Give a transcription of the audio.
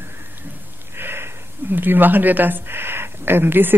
Wie machen wir das? Wir sind